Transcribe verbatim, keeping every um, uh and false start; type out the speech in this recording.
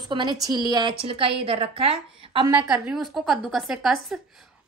उसको मैंने छील लिया है, छिलका ही इधर रखा है। अब मैं कर रही हूँ उसको कद्दूकस से कस।